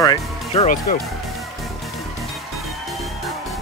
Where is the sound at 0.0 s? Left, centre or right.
Centre.